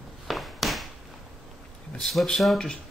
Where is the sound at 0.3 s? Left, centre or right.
Centre.